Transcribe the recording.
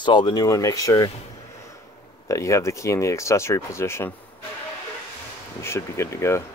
Install the new one, make sure that you have the key in the accessory position. You should be good to go.